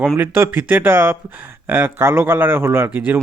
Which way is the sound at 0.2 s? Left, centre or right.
Right.